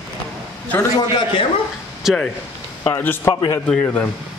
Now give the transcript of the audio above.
Sean doesn't want to be on camera? Jay. All right, just pop your head through here then.